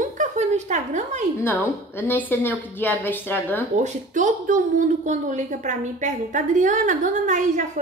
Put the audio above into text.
Nunca foi no Instagram, mãe? Não, eu nem sei nem o que diabo é Instagram. Oxe, todo mundo quando liga pra mim pergunta: Adriana, Dona Nair já foi